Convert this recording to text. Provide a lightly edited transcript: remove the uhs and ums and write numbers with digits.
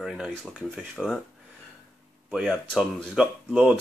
Very nice looking fish for that. But he had tons. He's got loads.